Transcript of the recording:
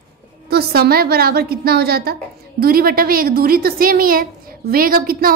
तो समय बराबर कितना हो जाता, दूरी बटा वेग, दूरी तो सेम ही है, वेग अब कितना।